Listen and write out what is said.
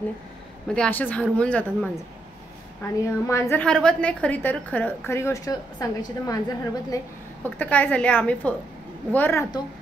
नाही. मग ते असेच हरवून जातात मांजर. आणि मांजर हरवत नाही खरी तर, खरी गोष्ट सांगायची तर मांजर हरवत नाही. फक्त काय झाले, आम्ही वर राहतो.